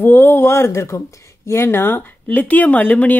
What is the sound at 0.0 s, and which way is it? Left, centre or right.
Speech, left.